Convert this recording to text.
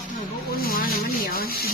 บ่อุ่นหัวน่ะมันเหนียว